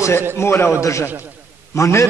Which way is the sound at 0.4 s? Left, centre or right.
Left.